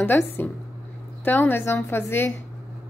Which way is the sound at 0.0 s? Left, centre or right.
Left.